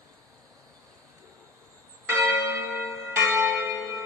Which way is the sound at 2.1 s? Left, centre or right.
Right.